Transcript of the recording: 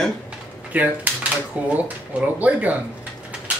Get the cool little blade gun.